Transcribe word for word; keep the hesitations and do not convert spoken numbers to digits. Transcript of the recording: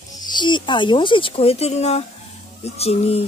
あ、よんセンチ超えてるな。いち、に、